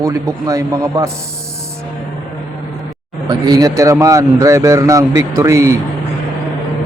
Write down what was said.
Fully book na yung mga bus. Mag-ingat ka naman, driver ng Victory.